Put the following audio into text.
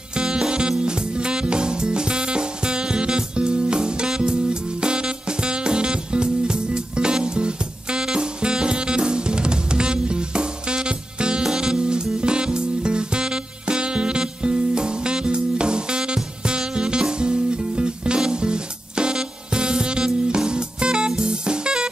(no speech)